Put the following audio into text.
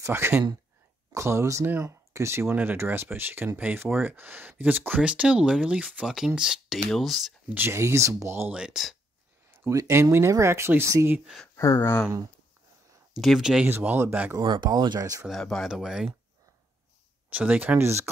Fucking clothes now? Because she wanted a dress, but she couldn't pay for it. Because Krista literally fucking steals Jay's wallet. And we never actually see her give Jay his wallet back or apologize for that, by the way. So they kind of just